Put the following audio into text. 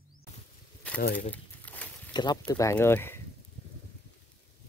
Trời ơi, cá lóc các bạn ơi.